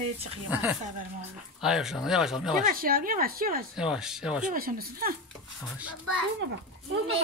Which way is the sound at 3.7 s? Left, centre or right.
Centre.